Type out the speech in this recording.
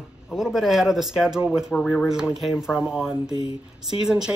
A little bit ahead of the schedule with where we originally came from on the season change.